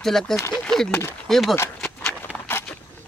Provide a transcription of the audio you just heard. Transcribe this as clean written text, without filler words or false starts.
तुला कसं काय चढली हे बघ.